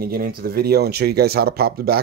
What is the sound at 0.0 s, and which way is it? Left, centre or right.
Speech, right.